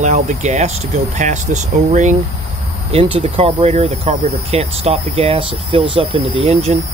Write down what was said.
Allow the gas to go past this O-ring into the carburetor. The carburetor can't stop the gas. It fills up into the engine.